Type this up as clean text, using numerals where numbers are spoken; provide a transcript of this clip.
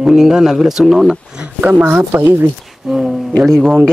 Kulingana na vile si unaona kama hapa hivi yaligonge.